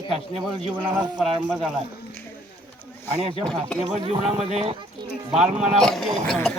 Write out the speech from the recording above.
Fashionable जीवनाला प्रारंभ झाला आहे आणि अशा फॅशनेबल जीवनामध्ये बालमनावरती एक संस्कार.